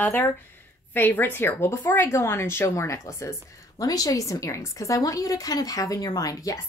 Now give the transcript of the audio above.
Other favorites here. Well, before I go on and show more necklaces, let me show you some earrings because I want you to kind of have in your mind, yes,